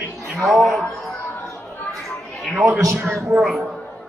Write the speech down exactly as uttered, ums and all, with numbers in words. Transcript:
In all, in all the swimming world.